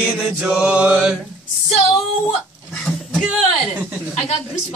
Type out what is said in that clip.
In the door. So good. I got goosebumps.